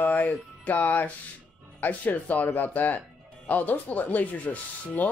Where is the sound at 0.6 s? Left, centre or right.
Left.